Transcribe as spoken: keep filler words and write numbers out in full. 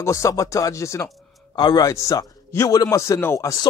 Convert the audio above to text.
Go sabotage this, you know. All right, sir. You what I must say now. A